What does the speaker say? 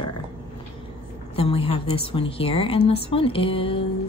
Then we have this one here, and this one is